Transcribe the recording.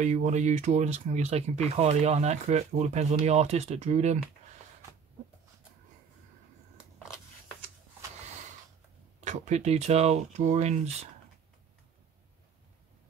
You want to use drawings because they can be highly inaccurate. It all depends on the artist that drew them. Cockpit detail, drawings.